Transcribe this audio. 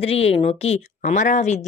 எதிரியை நோக்கி அமராவதி.